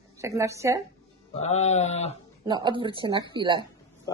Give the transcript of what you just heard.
Żegnasz się? Pa! No, odwróć się na chwilę.